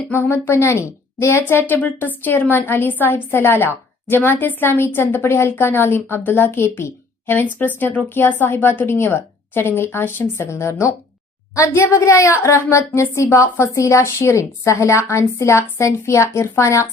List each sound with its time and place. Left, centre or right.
0.1 s a woman's voice: left